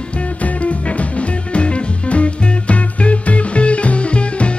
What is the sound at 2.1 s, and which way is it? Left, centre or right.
Music, left.